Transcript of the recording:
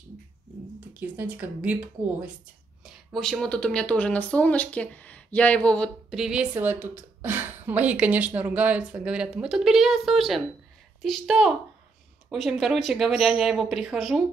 Такие, знаете, как грибковость. В общем, вот тут у меня тоже на солнышке. Я его вот привесила, тут мои, конечно, ругаются, говорят, мы тут белье сушим, ты что? В общем, короче говоря, я его прихожу.